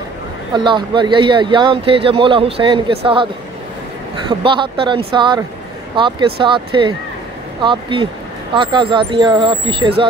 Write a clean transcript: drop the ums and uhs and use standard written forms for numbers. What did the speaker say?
अल्लाह अकबर। यही अय्याम थे जब मौला हुसैन के साथ 72 अंसार आपके साथ थे, आपकी आकाज़ादियाँ, आपकी शहज़ादियाँ।